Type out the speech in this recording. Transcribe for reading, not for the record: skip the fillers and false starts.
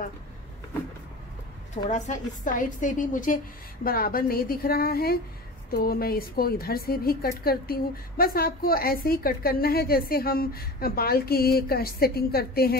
थोड़ा सा इस साइड से भी मुझे बराबर नहीं दिख रहा है तो मैं इसको इधर से भी कट करती हूँ। बस आपको ऐसे ही कट करना है जैसे हम बाल की सेटिंग करते हैं।